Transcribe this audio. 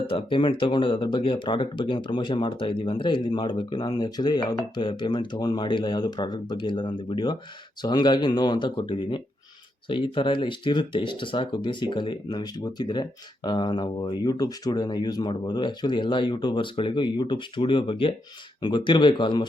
Payment ತೊಗೊಂಡು ಅದ್ರ ಬಗ್ಗೆ, ಪ್ರಾಡಕ್ಟ್ ಬಗ್ಗೆ ಪ್ರಮೋಷನ್ ಮಾಡ್ತಾ ಇದ್ದೀವಿ ಅಂದರೆ ಇಲ್ಲಿ ಮಾಡಬೇಕು. ನಾನು ಆ್ಯಕ್ಚುಲಿ ಯಾವುದು ಪೇಮೆಂಟ್ ತೊಗೊಂಡು ಮಾಡಿಲ್ಲ, ಯಾವುದು ಪ್ರಾಡಕ್ಟ್ ಬಗ್ಗೆ ಇಲ್ಲ ನಂದು ವಿಡಿಯೋ. ಸೊ ಹಾಗಾಗಿ ನೋ ಅಂತ ಕೊಟ್ಟಿದ್ದೀನಿ. ಸೊ ಈ ಥರ ಎಲ್ಲ ಇಷ್ಟಿರುತ್ತೆ, ಇಷ್ಟು ಸಾಕು. ಬೇಸಿಕಲಿ ನಾವು ಇಷ್ಟು ಗೊತ್ತಿದ್ದರೆ ನಾವು ಯೂಟ್ಯೂಬ್ ಸ್ಟುಡಿಯೋನ ಯೂಸ್ ಮಾಡ್ಬೋದು. ಆ್ಯಕ್ಚುಲಿ ಎಲ್ಲ ಯೂಟ್ಯೂಬರ್ಸ್ಗಳಿಗೂ ಯೂಟ್ಯೂಬ್ ಸ್ಟುಡಿಯೋ ಬಗ್ಗೆ ಗೊತ್ತಿರಬೇಕು ಆಲ್ಮೋಸ್ಟ್.